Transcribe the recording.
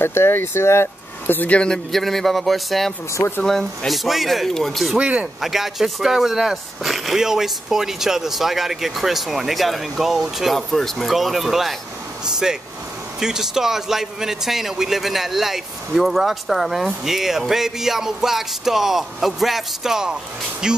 Right there, you see that? This was given to me by my boy Sam from Switzerland. And Sweden. One too. Sweden. I got you, It starts with an S. We always support each other, so I got to get Chris one. They got him in gold too. God first, man. God Gold and first. Black. Sick. Future Stars, life of entertainer. We living that life. You a rock star, man. Yeah, baby, I'm a rock star, a rap star. You.